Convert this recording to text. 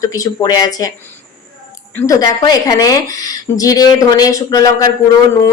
কিছু পড়ে আছে। তো দেখো এখানে জিরে, ধনে, শুকনো লঙ্কার গুঁড়ো, নুন।